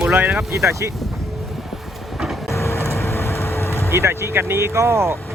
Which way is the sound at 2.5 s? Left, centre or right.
Left.